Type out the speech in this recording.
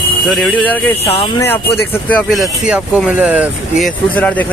तो रेवड़ी बाजार के सामने आपको देख सकते हो आप ये लस्सी आपको मिल, ये फ्रूट सलाद देखने।